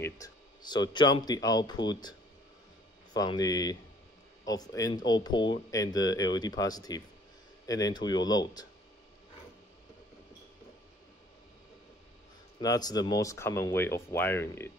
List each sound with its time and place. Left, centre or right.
0.0 s speech: centre
12.5 s speech: centre